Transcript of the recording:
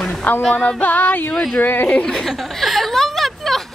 I want to buy you a drink. I love that song.